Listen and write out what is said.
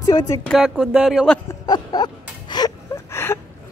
Тетя как ударила.